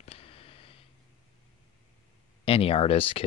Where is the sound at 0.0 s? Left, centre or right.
Left.